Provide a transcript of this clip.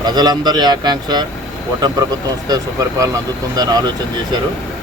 ప్రజలందరి ఆకాంక్ష కూటమి ప్రభుత్వం వస్తే సుపరిపాలన అందుతుందని ఆలోచన చేశారు.